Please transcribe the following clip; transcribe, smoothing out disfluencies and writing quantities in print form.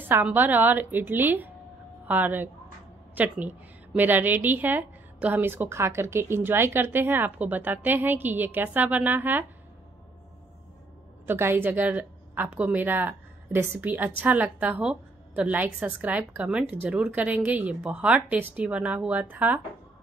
सांभर और इडली और चटनी मेरा रेडी है। तो हम इसको खा करके इंजॉय करते हैं, आपको बताते हैं कि ये कैसा बना है। तो गाइज अगर आपको मेरा रेसिपी अच्छा लगता हो तो like, subscribe, comment ज़रूर करेंगे। ये बहुत टेस्टी बना हुआ था।